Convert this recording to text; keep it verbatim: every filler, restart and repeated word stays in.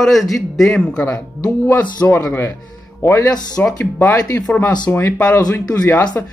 Horas de demo, cara. Duas horas, galera. Olha só que baita informação aí para os entusiastas.